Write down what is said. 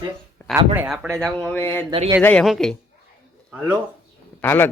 આપણે જવું હવે દરિયે જઈએ, શું કે? હાલો. હાલો.